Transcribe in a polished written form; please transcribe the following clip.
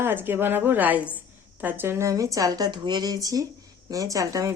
আজকে বানাবো রাইস। তার জন্য আমি চালটা ধুয়ে নিয়েছি, নিয়ে চালটা আমি